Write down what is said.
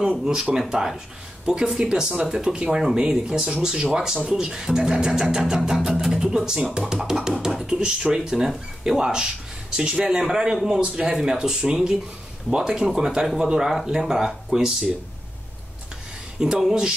Nos comentários. Porque eu fiquei pensando, até toquei o Iron Maiden, que essas músicas de rock são todas, é tudo assim, ó. É tudo straight, né? Eu acho. Se tiver lembrar em alguma música de heavy metal swing, bota aqui no comentário que eu vou adorar lembrar, conhecer. Então, alguns